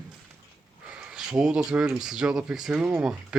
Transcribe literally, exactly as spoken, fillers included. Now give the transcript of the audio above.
Soğuğu da severim, sıcağı da pek sevmem ama.